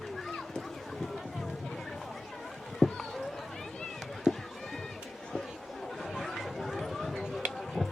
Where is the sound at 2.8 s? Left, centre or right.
Centre.